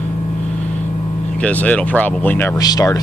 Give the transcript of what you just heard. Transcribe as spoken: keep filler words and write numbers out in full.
Because it'll probably never start.